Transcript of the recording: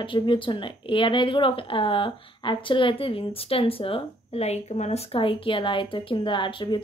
Attributes ఉన్నాయి. ఏ అనేది కూడా ఒక యాక్చువల్గా అయితే ఇన్స్టెన్స్, లైక్ మన స్కైకి ఎలా అయితే కింద అట్రిబ్యూట్స్.